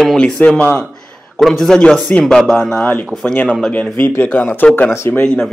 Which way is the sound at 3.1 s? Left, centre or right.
Right.